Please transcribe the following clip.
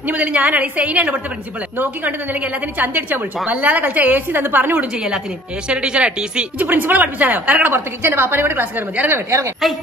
ഇനി മുതൽ ഞാനാണ് ഈ സൈനാണ് ഇവിടുത്തെ പ്രിൻസിപ്പൾ. നോക്കി കണ്ടു നിന്നില്ലെങ്കിൽ എല്ലാത്തിനും ചന്തടിച്ചാൽ വിളിച്ചു. വല്ലാതെ കളിച്ച AC തന്ന് പറഞ്ഞു വിടും ചെയ്യും എല്ലാത്തിനും. ശരി ടീച്ചറെ, TC. ഇജ്ജ് പ്രിൻസിപ്പൾ പഠിപ്പിച്ചാലോ? ഇറങ്ങണ പുറത്തേക്ക്. ഇജ്ജ് എന്റെ പാപ്പാനെ കൂടെ ക്ലാസ് കയറി മതി. ഇറങ്ങാൻ ഇറങ്ങാൻ.